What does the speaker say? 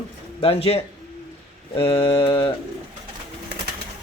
Bence.